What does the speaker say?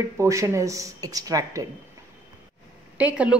Portion is extracted. Take a look.